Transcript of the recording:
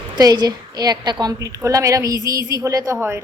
তো এই যে এই একটা কমপ্লিট করলাম। এরম ইজি ইজি হলে তো হয়।